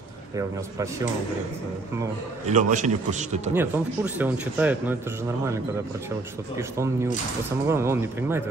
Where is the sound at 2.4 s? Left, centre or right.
Right.